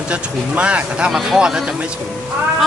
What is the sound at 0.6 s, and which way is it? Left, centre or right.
Speech, centre.